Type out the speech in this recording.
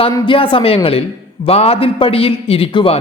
സന്ധ്യാസമയങ്ങളിൽ വാതിൽപ്പടിയിൽ ഇരിക്കുവാനോ.